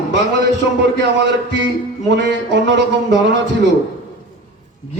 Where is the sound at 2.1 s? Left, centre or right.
Right.